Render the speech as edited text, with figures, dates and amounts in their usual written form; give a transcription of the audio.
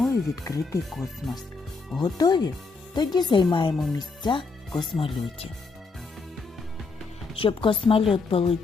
Відкритий космос. Готові? Тоді займаємо місця в космольоті. Щоб космольот полетів.